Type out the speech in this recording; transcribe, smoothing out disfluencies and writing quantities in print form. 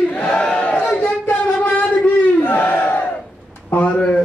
बोलो शंकर भगवान की। और।